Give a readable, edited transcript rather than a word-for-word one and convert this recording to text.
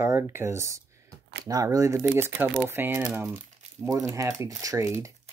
Card, because not really the biggest Cubbo fan, and I'm more than happy to trade.